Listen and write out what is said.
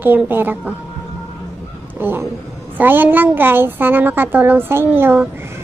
Yung pera ko. Ayan. So, ayan lang guys. Sana makatulong sa inyo.